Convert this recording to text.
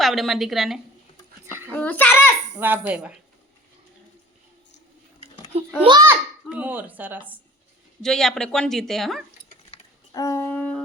આવડે મારા દીકરાને? સરસ. વાહ ભાઈ વાહ. મોર. મોર, સરસ. જોઈએ આપણે કોણ જીતે. હા.